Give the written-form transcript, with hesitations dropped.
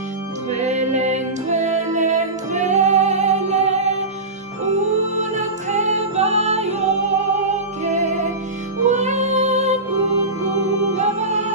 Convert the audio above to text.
Ngcwele, ngcwele, ngcwele, unacheba yonke, wena ungubaba.